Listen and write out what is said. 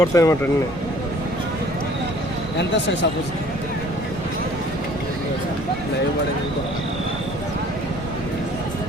పడతాయి అన్నమాట అన్నీ. ఎంత వస్తాయి సపోజ్? లైవ్ పడేది.